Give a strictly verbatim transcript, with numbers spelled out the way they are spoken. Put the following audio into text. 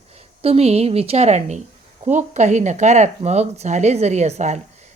तुम्ही विचारांनी खूप काही नकारात्मक झाले जरी असाल.